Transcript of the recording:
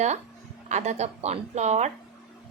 আধা cup cornflour.